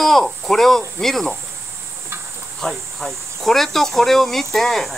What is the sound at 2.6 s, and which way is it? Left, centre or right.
Speech, centre.